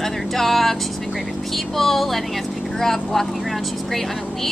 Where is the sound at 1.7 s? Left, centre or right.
Centre.